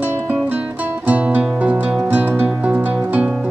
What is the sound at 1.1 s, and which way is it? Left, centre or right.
Music, right.